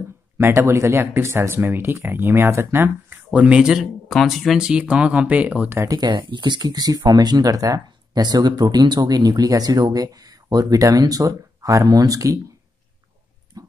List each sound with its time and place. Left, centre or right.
0.4 s speech: right
3.3 s speech: centre
4.6 s speech: centre
5.9 s speech: right
13.5 s dog: right